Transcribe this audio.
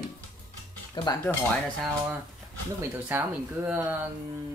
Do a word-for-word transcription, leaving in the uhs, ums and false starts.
Các bạn cứ hỏi là sao lúc mình thổi sáo mình cứ.